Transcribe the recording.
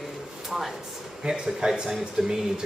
clients. Yeah, so Kate's saying it's demeaning to